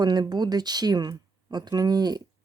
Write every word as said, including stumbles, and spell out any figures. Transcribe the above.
Не буде чим. От мені.